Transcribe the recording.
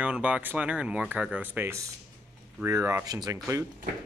Own box liner and more cargo space. Rear options include